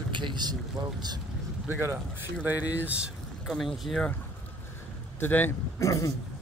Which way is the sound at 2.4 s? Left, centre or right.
Right.